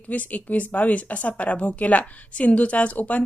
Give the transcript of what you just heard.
21, 21-22 असा पराभव केला. सिंधूचा आज उपांत्य.